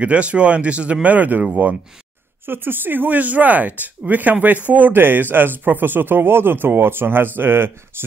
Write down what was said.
SVI, and this is the Marauder one. So to see who is right, we can wait 4 days, as Professor Thorvaldur Thorvardarson has